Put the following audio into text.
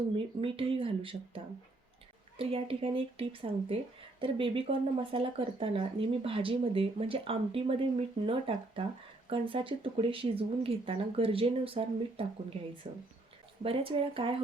तुम्ही मीठही घालू शकता. तर या ठिकाणी एक टीप सांगते. तर बेबीकॉर्न मसाला करताना नेहमी भाजीमध्ये म्हणजे आमटीमध्ये मीठ न टाकता कणसाचे तुकडे शिजवून घेताना गरजेनुसार मीठ टाकून घ्यायचं. बऱ्याच वेळा काय